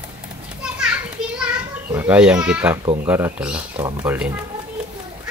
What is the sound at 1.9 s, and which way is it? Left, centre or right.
Speech, centre.